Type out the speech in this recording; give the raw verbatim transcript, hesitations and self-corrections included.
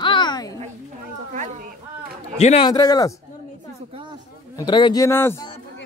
Ay. Gina, entrégalas. Entreguen Ginas.